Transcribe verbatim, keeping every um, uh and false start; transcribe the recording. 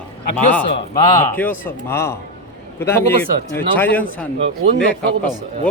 아피오스, 마. 아피오스 마. 그다음에 표고버섯, 참나무 자연산 표고- 어, 원목 에 가까운 표고버섯. 예.